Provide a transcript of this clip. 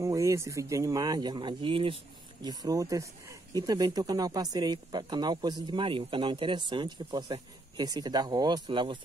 Como esse, vídeo de animais, de armadilhas, de frutas. E também tem o canal parceiro aí, canal Coisas de Maria, um canal interessante que posta receita da roça. Lá você